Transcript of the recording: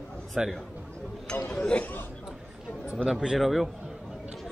Serio. Co będę później robił?